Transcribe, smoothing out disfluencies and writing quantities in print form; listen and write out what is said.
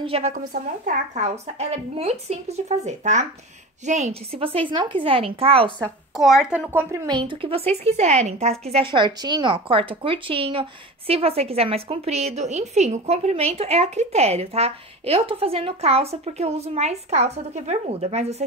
A gente já vai começar a montar a calça, ela é muito simples de fazer, tá? Gente, se vocês não quiserem calça, corta no comprimento que vocês quiserem, tá? Se quiser shortinho, ó, corta curtinho. Se você quiser mais comprido, enfim, o comprimento é a critério, tá? Eu tô fazendo calça porque eu uso mais calça do que bermuda, mas vocês